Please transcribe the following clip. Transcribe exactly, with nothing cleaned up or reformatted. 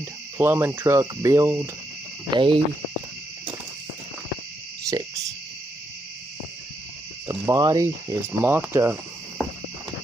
Plumbing truck build day six. The body is mocked up.